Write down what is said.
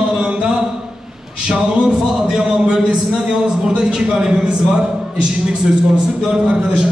Alanında Şanlıurfa Adıyaman bölgesinden yalnız burada iki galibimiz var. Eşitlik söz konusu. Dört arkadaşım.